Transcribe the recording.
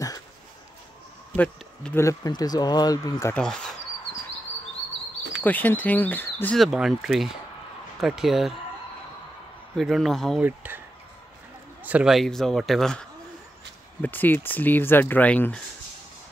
But the development is all being cut off. Question thing, this is a barn tree cut here. We don't know how it survives or whatever. But see, its leaves are drying.